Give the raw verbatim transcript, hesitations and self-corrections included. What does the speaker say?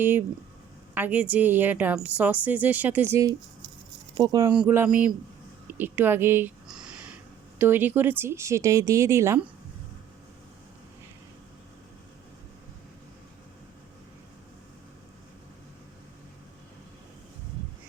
আগে যে ইয়েটা সসেজের সাথে যে উপকরণগুলো আমি একটু আগে তৈরি করেছি সেটাই দিয়ে দিলাম।